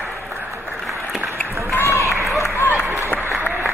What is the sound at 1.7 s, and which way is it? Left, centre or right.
Run, left.